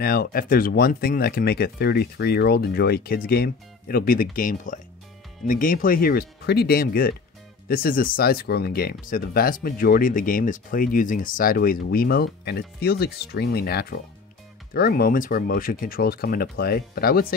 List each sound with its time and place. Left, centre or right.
0.0 s speech: left